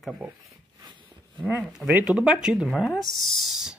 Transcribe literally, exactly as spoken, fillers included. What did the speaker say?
Acabou. Hum, veio tudo batido, mas...